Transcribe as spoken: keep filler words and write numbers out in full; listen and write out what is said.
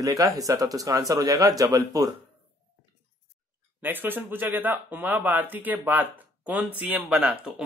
जिले का हिस्सा था? तो इसका आंसर हो जाएगा जबलपुर। नेक्स्ट क्वेश्चन पूछा गया था, उमा भारती के बाद कौन सीएम बना? तो।